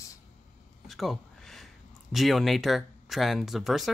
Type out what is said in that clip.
Let's go. Geonator Transverser.